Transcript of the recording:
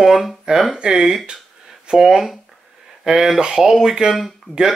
M8 phone and how we can get